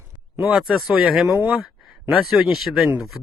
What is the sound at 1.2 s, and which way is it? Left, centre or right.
Speech, right.